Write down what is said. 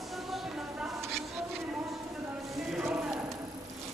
Стъпвате на там, защото не можете да донесете.